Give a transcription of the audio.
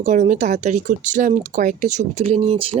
গরমে তাড়াতাড়ি করছিল, আমি কয়েকটা ছবি তুলে নিয়েছিলাম।